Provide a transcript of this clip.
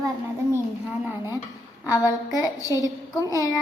പറഞ്ഞത് മിൻഹ എന്നാണ്. അവൾക്ക് ശരിക്കും 7-ാം.